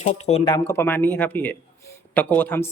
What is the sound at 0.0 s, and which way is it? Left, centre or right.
Speech, left.